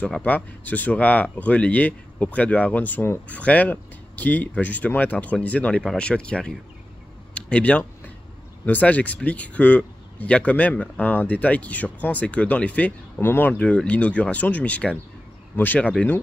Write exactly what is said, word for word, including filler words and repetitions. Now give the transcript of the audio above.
Sera pas, ce sera relayé auprès de Aaron, son frère, qui va justement être intronisé dans les parachiotes qui arrivent. Eh bien, nos sages expliquent qu'il y a quand même un détail qui surprend, c'est que dans les faits, au moment de l'inauguration du Mishkan, Moshe Rabbeinu